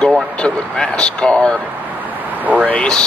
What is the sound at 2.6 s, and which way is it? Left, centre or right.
Speech, centre.